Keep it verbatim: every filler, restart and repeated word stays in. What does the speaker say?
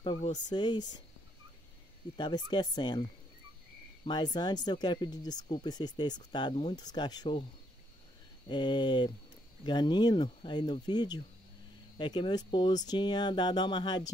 Para vocês e tava esquecendo. Mas antes eu quero pedir desculpa se vocês terem escutado muitos cachorros é, ganindo aí no vídeo. É que meu esposo tinha dado uma amarradinha.